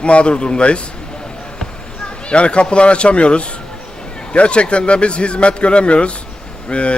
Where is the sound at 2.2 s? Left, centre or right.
Left.